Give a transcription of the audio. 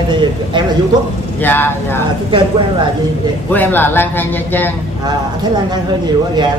Thì em là YouTube. Dạ dạ. Cái kênh của em là gì vậy? Của em là Lang Thang Nha Trang. À, anh thấy lang thang hơi nhiều gà.